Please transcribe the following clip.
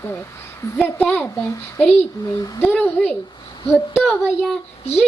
За тебе, рідний, дорогий, готова я жити.